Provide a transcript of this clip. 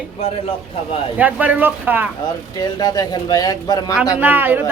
একবারে লক্ষা ভাই। একবারে লক্ষা। আর টেলটা দেখেন ভাই, একবার মাথা আমি না এটা।